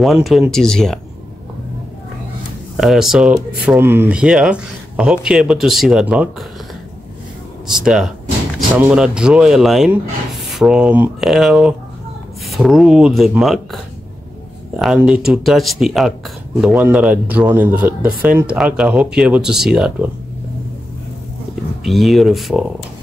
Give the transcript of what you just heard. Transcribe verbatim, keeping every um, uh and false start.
one twenty is here. Uh, so from here, I hope you're able to see that mark. It's there. So I'm gonna draw a line from L through the mark, and it will touch the arc, the one that I drawn in the, the faint arc. I hope you're able to see that one. Beautiful.